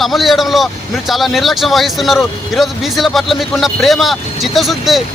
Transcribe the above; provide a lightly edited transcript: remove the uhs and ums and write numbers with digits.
అమలు చేయడంలో మీరు చాలా నిర్లక్ష్యం వహిస్తున్నారు. ఈరోజు బీసీల పట్ల మీకున్న ప్రేమ, చిత్తశుద్ధి.